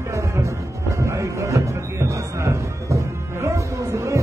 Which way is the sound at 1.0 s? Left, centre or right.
Right.